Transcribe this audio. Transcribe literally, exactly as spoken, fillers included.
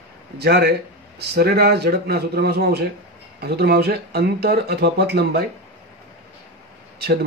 જ્યારે સરેરાશ ઝડપના સૂત્રમાં શું આવશે? આ સૂત્રમાં આવશે અંતર અથવા પથ લંબાઈ છેદમાં.